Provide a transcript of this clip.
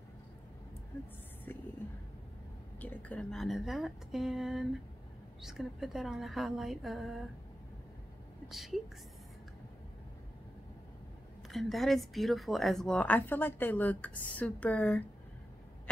Let's see. Get a good amount of that, and I'm just gonna put that on the highlight of the cheeks. And that is beautiful as well. I feel like they look super